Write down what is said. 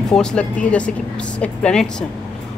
Force लगती है, जैसे कि एक प्लैनेट्स हैं।